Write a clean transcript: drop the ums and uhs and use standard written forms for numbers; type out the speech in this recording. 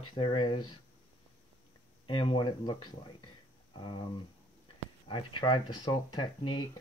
There is and what it looks like. I've tried the salt technique.